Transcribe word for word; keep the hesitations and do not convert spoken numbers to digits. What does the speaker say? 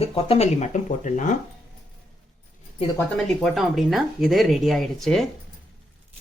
கொத்தமல்லி மட்டும் போட்டுடலாம். இது கொத்தமல்லி போட்டோம் அப்படின்னா இது ரெடி ஆயிடுச்சு.